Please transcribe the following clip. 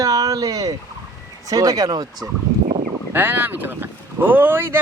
আড়ালে সেটা কেন হচ্ছে? হ্যাঁ না, মিথ্যে কথা। ওই।